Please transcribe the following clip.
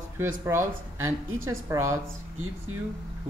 Two sprouts, and each sprout gives you two.